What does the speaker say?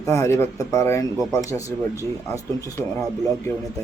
आता हरिभक्त पारायण गोपाल शास्त्री भटजी आज तुमच्यासमोर हा ब्लॉग घेऊन येत आहे.